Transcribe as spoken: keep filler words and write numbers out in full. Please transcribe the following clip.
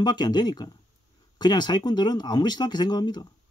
밖에 안 되니까 그냥 사기꾼들은 아무렇지도 않게 생각합니다.